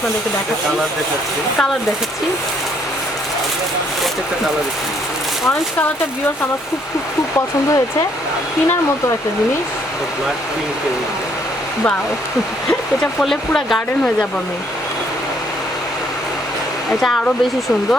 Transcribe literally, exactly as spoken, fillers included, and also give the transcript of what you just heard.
আপনাদেরকে দেখাচ্ছি। কালার দেখাচ্ছি। কালার দেখাচ্ছি। প্রত্যেকটা কালারই সুন্দর। অরেঞ্জ কালারটা ভিউয়ার্স আমার খুব খুব খুব পছন্দ হয়েছে, কেনার মতো একটা জিনিস। ব্ল্যাক পিঙ্কের মধ্যে। বাও, এটা পরলে পুরো গার্ডেন হয়ে যাবো আমি। এটা আরো বেশি সুন্দর।